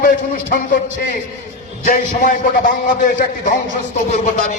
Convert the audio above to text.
অনুষ্ঠান করছি, যেই সময় গোটা বাংলাদেশ একটি ধ্বংসস্তূপের উপর দাঁড়িয়ে।